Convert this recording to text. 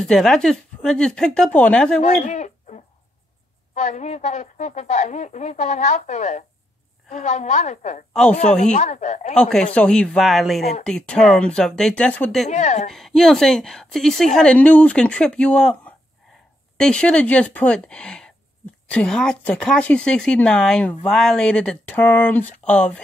That I just picked up on that. I said, wait. But he's on supervised. He's on house arrest. He's on monitor. Oh, so he violated the terms of they. That's what they. Yeah. You know what I'm saying? You see how the news can trip you up? They should have just put Tekashi 69 violated the terms of